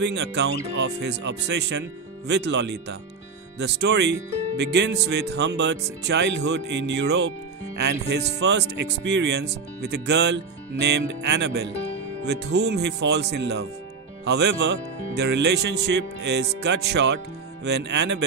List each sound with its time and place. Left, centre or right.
0.0 s speech: right